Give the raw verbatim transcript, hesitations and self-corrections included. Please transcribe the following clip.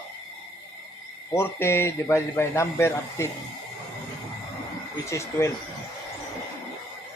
forty divided by number of teeth, which is twelve.